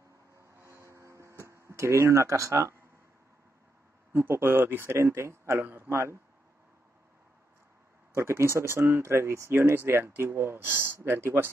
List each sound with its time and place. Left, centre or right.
0.6 s a sound: right
4.1 s speech: right
8.1 s speech: right